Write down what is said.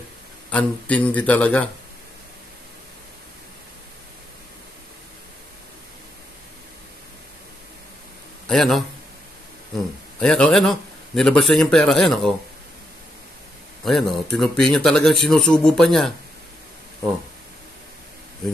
Antindi talaga. Ayan, oh. Ayan, oh, ayan, oh. Nilabas niya yung pera. Ayan, oh. Ayan, oh. Tinupi niya talagang sinusubo pa niya. Oh.